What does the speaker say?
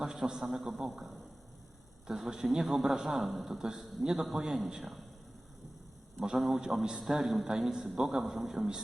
Samego Boga. To jest właściwie niewyobrażalne, to jest nie do pojęcia. Możemy mówić o misterium, tajemnicy Boga, możemy mówić o